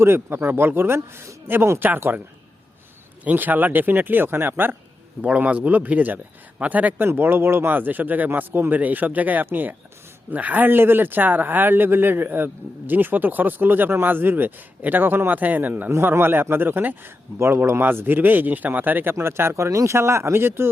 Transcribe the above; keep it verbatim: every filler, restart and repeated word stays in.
করে আপনারা বল করবেন এবং চার করেন, ইনশাল্লাহ ডেফিনেটলি ওখানে আপনার বড় মাছগুলো ভিড়ে যাবে। মাথায় রাখবেন, বড় বড় মাছ যেসব জায়গায় মাছ কম ভিড়ে, এইসব জায়গায় আপনি হায়ার লেভেলের চার, হায়ার লেভেলের জিনিসপত্র খরচ করলেও যে আপনার মাছ ভিড়বে, এটা কখনো মাথায় এনেন না। নর্মালি আপনাদের ওখানে বড় বড় মাছ ভিড়বে, এই জিনিসটা মাথায় রেখে আপনারা চার করেন ইনশাল্লাহ। আমি যেহেতু।